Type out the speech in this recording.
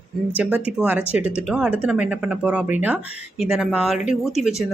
செம்பருத்தி பூ அரைச்சி எடுத்துட்டோம். அடுத்து நம்ம என்ன பண்ண போகிறோம் அப்படின்னா, இதை நம்ம ஆல்ரெடி ஊற்றி வச்சிருந்த.